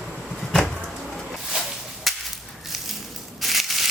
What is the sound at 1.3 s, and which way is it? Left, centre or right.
Whip, centre.